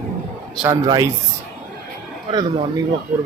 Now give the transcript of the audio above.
Sunrise. পরে তো morning walk করবে।